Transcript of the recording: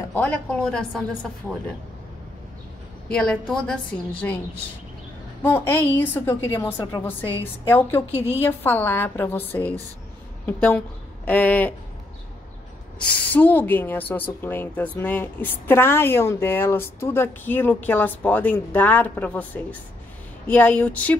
Olha a coloração dessa folha. E ela é toda assim, gente. Bom, é isso que eu queria mostrar pra vocês. É o que eu queria falar pra vocês. Então, suguem as suas suculentas, né? Extraiam delas tudo aquilo que elas podem dar pra vocês. E aí, o tipo